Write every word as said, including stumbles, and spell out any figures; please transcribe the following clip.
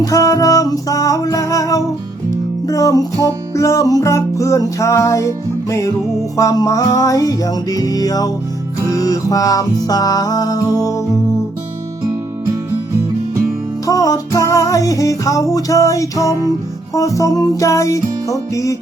เธอเริ่มสาวแล้ว เริ่มคบเริ่มรักเพื่อนชาย ไม่รู้ความหมายอย่างเดียว คือความสาว ทอดกายให้เขาเชยชม พอสมใจเขาตี